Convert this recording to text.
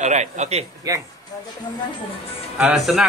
Alright, okay, gang. Senang.